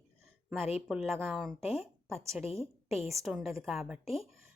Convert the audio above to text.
మరీ పుల్లగా ఉంటే పచ్చడి టేస్ట్ ఉండదు కాబట్టి.